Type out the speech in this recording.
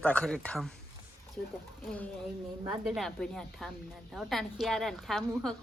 ખરી ઠામ. જોતા એ માદડા પડ્યા ઠામના, અટાણ શિયાળા ઠામું.